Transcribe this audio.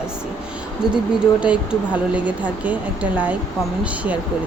আছি। যদি ভিডিওটা একটু ভালো লেগে থাকে একটা like, comment, share করে।